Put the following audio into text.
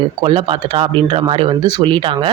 கொல்ல பார்த்துட்டா அப்படின்ற மாதிரி வந்து சொல்லிட்டாங்க.